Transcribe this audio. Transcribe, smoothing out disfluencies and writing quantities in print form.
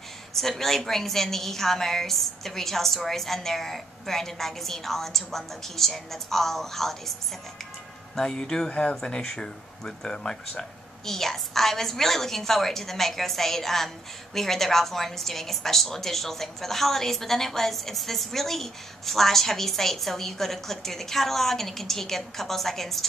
So it really brings in the e-commerce, the retail stores, and their branded magazine all into one location that's all holiday specific. Now you do have an issue with the microsite. Yes, I was really looking forward to the microsite. We heard that Ralph Lauren was doing a special digital thing for the holidays, but then it's this really flash-heavy site, so you go to click through the catalog and it can take a couple seconds to